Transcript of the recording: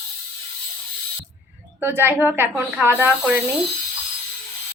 তো যাই হোক, এখন খাওয়া দাওয়া করে নিই।